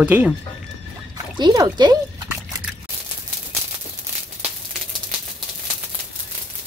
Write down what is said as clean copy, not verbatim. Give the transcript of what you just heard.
Chí không? Chí đâu chí.